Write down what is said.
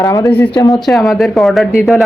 আর আমাদের সিস্টেম হচ্ছে আমাদেরকে অর্ডার দিতে হলে।